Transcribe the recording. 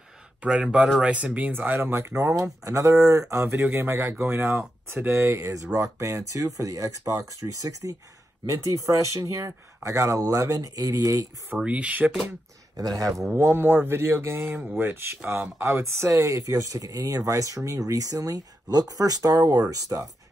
Bread and butter, rice and beans item like normal. Another video game I got going out today is Rock Band 2 for the Xbox 360. Minty fresh in here. I got $11.88 free shipping. And then I have one more video game, which I would say if you guys are taking any advice from me recently, look for Star Wars stuff.